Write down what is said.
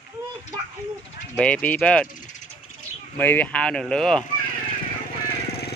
Baby bird មេវាហើរនៅលើ។